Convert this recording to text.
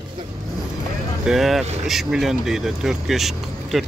Так, 3 миллион дейді. 4-ке 4.